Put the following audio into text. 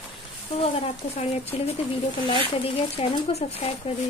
तो अगर आपको साड़ी अच्छी लगी तो वीडियो को लाइक कर दीजिए, चैनल को सब्सक्राइब कर दीजिए।